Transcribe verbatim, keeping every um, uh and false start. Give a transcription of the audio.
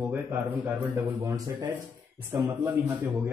हो गए carbon carbon double bond से अटैच। इसका मतलब यहाँ पे हो गया।